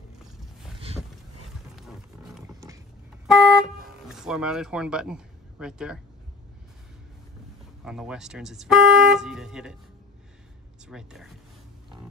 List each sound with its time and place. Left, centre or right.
0.7 s vehicle: centre
2.4 s roaring cats: centre
3.3 s car: centre
7.8 s speech: centre
10.9 s speech: centre